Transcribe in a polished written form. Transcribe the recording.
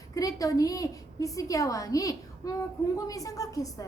그랬더니 히스기야 왕이 곰곰이 생각했어요.